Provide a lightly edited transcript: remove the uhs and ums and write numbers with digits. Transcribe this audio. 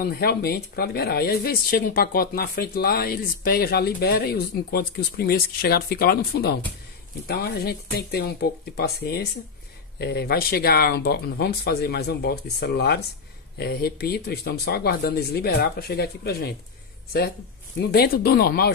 Realmente para liberar. E às vezes chega um pacote na frente lá, eles pegam, já liberam, enquanto que os primeiros que chegaram ficam lá no fundão. Então a gente tem que ter um pouco de paciência. Vai chegar, vamos fazer mais unboxing de celulares. Repito, estamos só aguardando eles liberar para chegar aqui pra gente, certo? No dentro do normal.